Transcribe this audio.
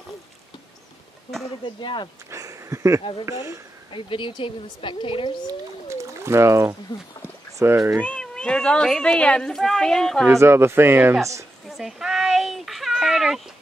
Who did a good job? Everybody? Are you videotaping the spectators? No. Sorry. Here's all the fans. The fan club. Here's all the fans. You say hi, Carter.